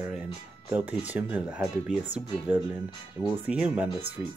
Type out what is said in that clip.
And they'll teach him how to be a supervillain, and we'll see him on the streets.